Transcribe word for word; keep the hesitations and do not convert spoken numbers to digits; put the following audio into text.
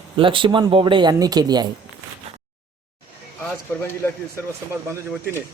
लक्ष्मण बोबडे यांनी केली आहे. आज परभणी जिल्ह्यातील सर्व समाज बांधवाच्या वतीने.